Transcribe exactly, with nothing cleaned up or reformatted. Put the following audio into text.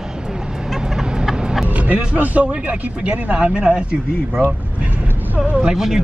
It just feels so weird 'cause I keep forgetting that I'm in a S U V, bro. Oh, like when you